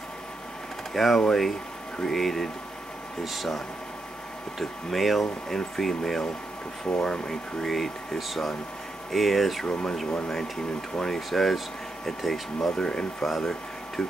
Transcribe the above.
Yahweh created his son. It took male and female to form and create his son. As Romans 1:19 and 20 says, it takes mother and father to